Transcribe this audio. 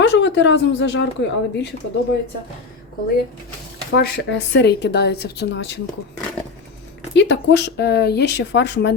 Обсмажувати разом з зажаркою, але більше подобається, коли фарш сирий кидається в цю начинку. І також є ще фарш у мене.